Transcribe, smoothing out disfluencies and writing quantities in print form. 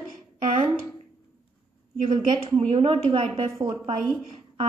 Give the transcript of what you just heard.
and you will get mu naught divided by 4 pi.